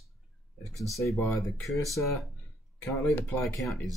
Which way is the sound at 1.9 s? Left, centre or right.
Centre.